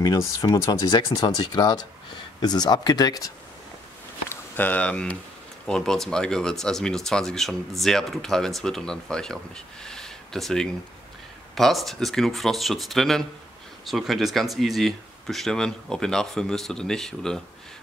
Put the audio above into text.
Minus 25, 26 Grad ist es abgedeckt. Und bei uns im Allgäu wird es, also minus 20 ist schon sehr brutal, wenn es wird, und dann fahre ich auch nicht. Deswegen passt, ist genug Frostschutz drinnen. So könnt ihr es ganz easy bestimmen, ob ihr nachfüllen müsst oder nicht, oder